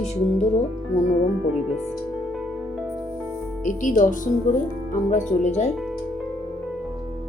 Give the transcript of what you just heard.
সুন্দর ও মনোরম পরিবেশ। এটি দর্শন করে আমরা চলে যাই।